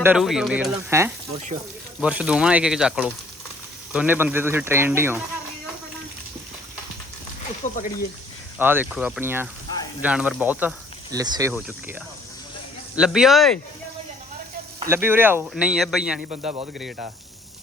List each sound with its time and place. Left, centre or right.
0.0 s speech: centre
7.6 s speech: left
8.5 s speech: centre
13.0 s speech: centre
14.8 s speech: centre
16.3 s speech: right